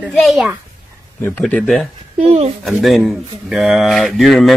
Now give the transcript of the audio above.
There. You put it there? And then, do you remember?